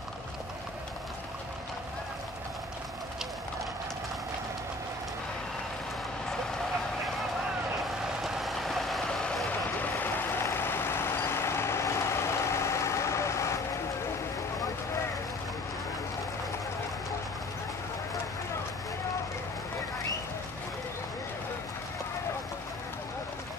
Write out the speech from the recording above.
(no speech)